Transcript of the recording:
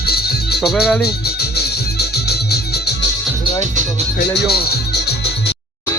Chocolate આલી. Guys, ખાઈ લેજો.